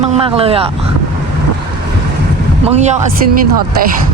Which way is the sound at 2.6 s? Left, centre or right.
Centre.